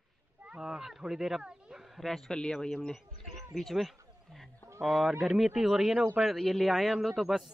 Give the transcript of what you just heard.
हाँ, थोड़ी देर अब रेस्ट कर लिया भाई हमने बीच में, और गर्मी इतनी हो रही है ना ऊपर, ये ले आए हैं हम लोग तो बस।